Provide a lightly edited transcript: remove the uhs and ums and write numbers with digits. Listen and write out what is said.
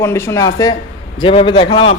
কন্ডিশনে আছে, যেভাবে দেখালাম।